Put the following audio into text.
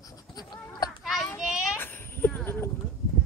자, 이제.